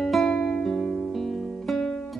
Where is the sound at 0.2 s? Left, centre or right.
Centre.